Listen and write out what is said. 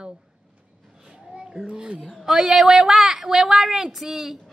Lawyer. Oyo wewa renti.